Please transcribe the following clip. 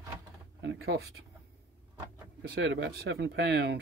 And it cost, like I said, about £7.